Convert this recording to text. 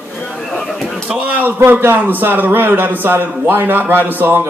So while I was broke down on the side of the road, I decided why not write a song.